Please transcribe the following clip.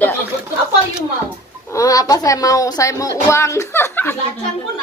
Apa you mau? Apa saya mau? Saya mau uang. Belacan pun.